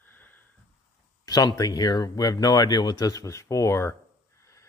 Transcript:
Something here. We have no idea what this was for.